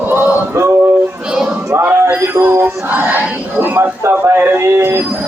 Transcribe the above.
Room Varahi room உன்மத்த Bhairavi.